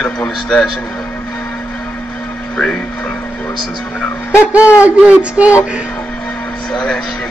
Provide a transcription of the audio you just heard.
Up on the stash anyway. Straight from the horse's mouth. Good time. Saw that shit.